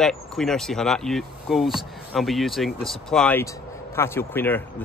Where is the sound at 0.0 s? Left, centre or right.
Centre.